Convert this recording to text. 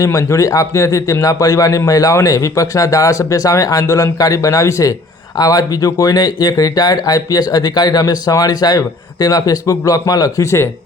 મંજૂરી આપતી નથી. તેમના પરિવારની મહિલાઓને વિપક્ષના ધારાસભ્ય સામે આંદોલનકારી બનાવી છે. આ વાત બીજું કોઈ નહીં, એક રિટાયર્ડ આઈપીએસ અધિકારી રમેશ સવાણી સાહેબ તેમના ફેસબુક બ્લોગમાં લખ્યું છે.